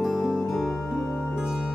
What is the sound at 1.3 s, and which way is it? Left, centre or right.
Music, centre.